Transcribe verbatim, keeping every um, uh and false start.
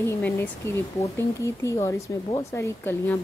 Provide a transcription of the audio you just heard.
ही मैंने इसकी रिपोर्टिंग की थी और इसमें बहुत सारी कलियां।